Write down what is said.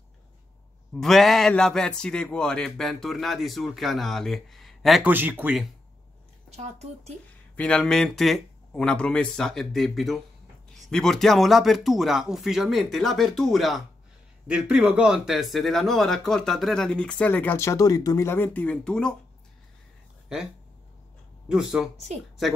Bella pezzi di cuore, bentornati sul canale. Eccoci qui. Ciao a tutti. Finalmente una promessa è debito. Vi portiamo l'apertura, ufficialmente l'apertura del primo contest della nuova raccolta Adrenalyn XL Calciatori 2020-21. Eh? Giusto? Sì. Sei